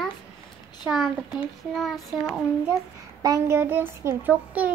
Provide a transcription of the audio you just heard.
Şu anda Pet Simülasyonu oynayacağız. Ben gördüğünüz gibi çok